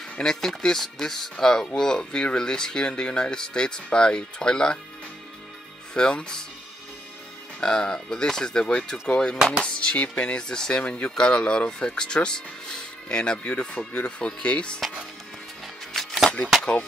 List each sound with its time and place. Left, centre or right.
0.2 s speech: centre
5.9 s speech: centre
7.6 s speech: centre
15.9 s music: centre